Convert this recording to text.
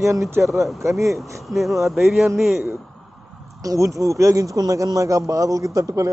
ఇచ్చారా. కానీ నేను ఆ ధైర్యాన్ని ఉపయోగించుకున్నా కానీ నాకు ఆ బాధలకి తట్టుకోలేక.